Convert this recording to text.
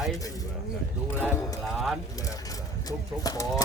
ย ดูแลบุตรหลาน ทุกๆคน